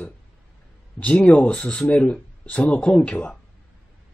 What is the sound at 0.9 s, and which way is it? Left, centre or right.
Speech, left.